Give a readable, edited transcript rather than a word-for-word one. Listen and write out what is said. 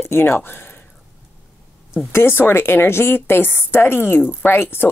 You know, this sort of energy, they study you, right? So